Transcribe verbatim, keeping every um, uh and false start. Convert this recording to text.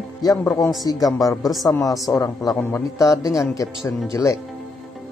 Yang berkongsi gambar bersama seorang pelakon wanita dengan caption jelek.